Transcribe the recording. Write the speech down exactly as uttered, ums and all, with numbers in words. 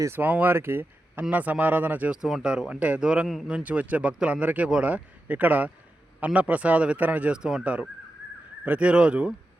ఈ స్వామివారికి అన్న సమారాధన చేస్తూ ఉంటారు. అంటే దూరం నుంచి వచ్చే భక్తులందరికీ కూడా ఇక్కడ అన్నప్రసాద వితరణ చేస్తూ ఉంటారు ప్రతిరోజు.